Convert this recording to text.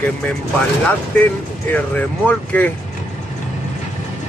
Que me empalaten el remolque.